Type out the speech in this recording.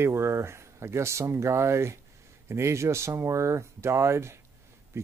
Where I guess some guy in Asia somewhere died.